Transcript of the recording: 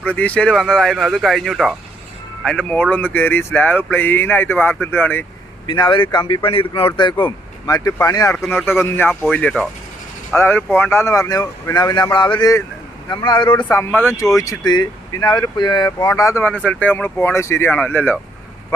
പ്രതീക്ഷയിൽ വന്നതായിരുന്നു. അത് കഴിഞ്ഞു കേട്ടോ. അതിന്റെ മുകളിലൊന്ന് കയറി സ്ലാബ് പ്ലെയിനായിട്ട് വാർത്തിട്ടാണ്. പിന്നെ അവർ കമ്പിപ്പണി എടുക്കുന്നിടത്തേക്കും മറ്റ് പണി നടക്കുന്നിടത്തേക്കൊന്നും ഞാൻ പോയില്ല കേട്ടോ. അത് അവർ പോണ്ടെന്ന് പറഞ്ഞു. പിന്നെ നമ്മൾ അവരോട് സമ്മതം ചോദിച്ചിട്ട് പിന്നെ അവർ പോണ്ടാന്ന് പറഞ്ഞ സ്ഥലത്തേക്ക് നമ്മൾ പോണത് ശരിയാണോ? അല്ലല്ലോ.